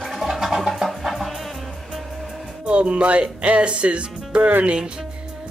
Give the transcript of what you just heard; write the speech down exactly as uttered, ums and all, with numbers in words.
Oh, my ass is burning.